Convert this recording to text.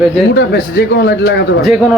মোটা বেশি, যে কোনো লাইট লাগাতে পারবে। যে কোনো।